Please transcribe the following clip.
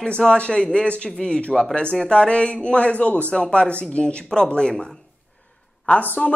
Rocha e neste vídeo apresentarei uma resolução para o seguinte problema. A soma